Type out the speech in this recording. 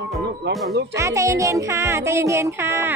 รอก่อนลูก ใจเย็นๆค่ะใจเย็นๆค่ะ